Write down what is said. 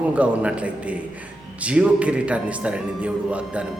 ఉన్నట్లయితే జీవ కిరీటాన్ని ఇస్తారని దేవుడు వాగ్దానం.